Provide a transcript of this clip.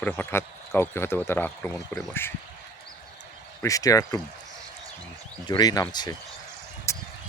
হঠাৎ কাউকে হয়তো তারা আক্রমণ করে বসে। বৃষ্টি আর একটু জোরেই নামছে।